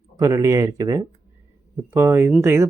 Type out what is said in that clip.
இப்போ ரெடியாக இருக்குது. இப்போ இந்த இது.